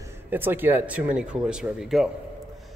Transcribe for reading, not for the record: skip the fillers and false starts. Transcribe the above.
It's like you got two mini coolers wherever you go.